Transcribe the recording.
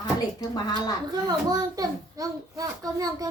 หาเหล็กถึงมหาลัด คือเราเมื่อเต็มยังก็ยัง